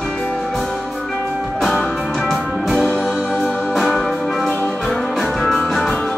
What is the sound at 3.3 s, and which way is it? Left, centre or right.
Music, centre.